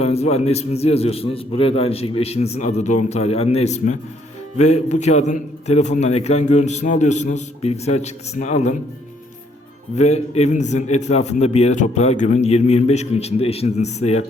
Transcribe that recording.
Tarihinizi ve anne isminizi yazıyorsunuz. Buraya da aynı şekilde eşinizin adı, doğum tarihi, anne ismi ve bu kağıdın telefondan ekran görüntüsünü alıyorsunuz. Bilgisayar çıktısını alın ve evinizin etrafında bir yere toprağa gömün. 20-25 gün içinde eşinizin size